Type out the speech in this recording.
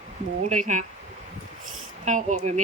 หมูเลยค่ะ ถ้าเอาออกแบบนี้